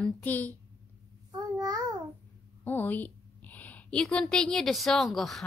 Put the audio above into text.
Humpty. Oh no. Oh, you continue the song, oh.